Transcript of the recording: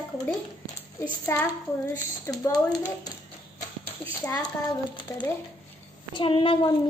ಹಾಕ್ಬಿಡಿ. ಇಷ್ಟು ಸಾಕು, ಇಷ್ಟು ಬೌಲ್ಗೆ ಇಷ್ಟು ಸಾಕಾಗುತ್ತದೆ. ಚೆನ್ನಾಗಿ ಒಂದು.